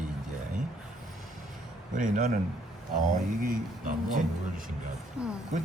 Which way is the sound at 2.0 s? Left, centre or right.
Right.